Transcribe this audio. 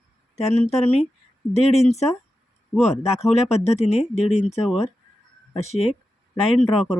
त्यानंतर मी 1.5 इंच वर दाखवल्या पद्धतीने 1.5 इंच वर अशी एक लाईन ड्रॉ करून.